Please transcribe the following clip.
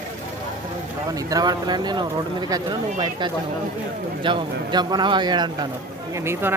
నిద్ర పడతలేను నేను. రోడ్డు మీదకి వచ్చినా, నువ్వు బయటకు వచ్చినావు. జంపన అంటాను. ఇంకా నీతో.